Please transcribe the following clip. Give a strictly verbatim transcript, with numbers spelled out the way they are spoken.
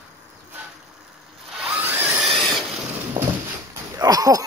Oh.